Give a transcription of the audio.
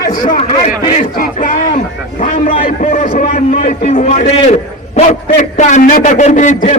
438টি গ্রাম ধামরাই পৌরসভার 9টি ওয়ার্ডের প্রত্যেকটা নেতাকর্মী যে।